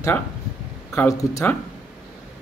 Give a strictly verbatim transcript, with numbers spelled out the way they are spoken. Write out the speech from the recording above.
Calcutta.